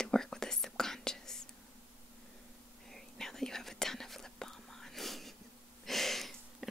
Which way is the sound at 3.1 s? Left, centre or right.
Centre.